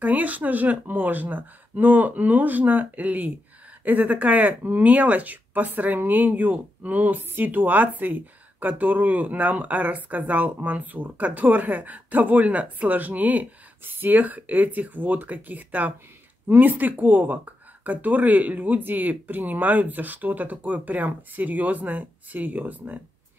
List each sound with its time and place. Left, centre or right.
0.0 s speech: right